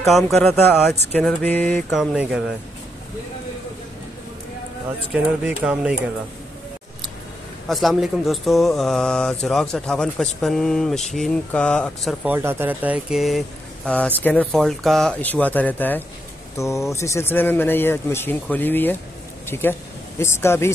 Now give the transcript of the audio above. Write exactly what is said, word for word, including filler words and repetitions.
काम कर रहा था, आज स्कैनर भी काम नहीं कर रहा है, आज स्कैनर भी काम नहीं कर रहा। अस्सलाम वालेकुम दोस्तों, ज़ेरॉक्स अट्ठावन पचपन मशीन का अक्सर फॉल्ट आता रहता है कि स्कैनर फॉल्ट का इशू आता रहता है, तो उसी सिलसिले में मैंने ये मशीन खोली हुई है, ठीक है। इसका भी।